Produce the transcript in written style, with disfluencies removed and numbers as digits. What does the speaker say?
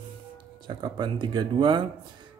Cakapan 32.